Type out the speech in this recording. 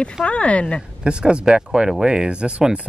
Fun. This goes back quite a ways. This one